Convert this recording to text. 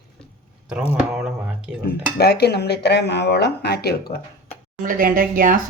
ഇത്രയും മാവോളം ബാക്കിയുണ്ട്. ബാക്കി നമ്മൾ ഇത്രയും മാവോളം മാറ്റി വെക്കുക. നമ്മൾ ഇതേണ്ട ഗ്യാസ്.